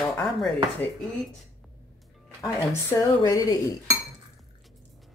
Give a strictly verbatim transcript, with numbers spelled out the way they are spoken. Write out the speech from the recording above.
I'm ready to eat. I am so ready to eat.